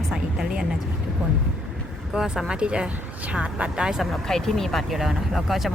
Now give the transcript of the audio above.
าษาอิตาเลียนนะจ๊ะทุกคน ก็สามารถที่จะชาร์จบัตรได้สำหรับใครที่มีบัตรอยู่แล้วนะเราก็จะ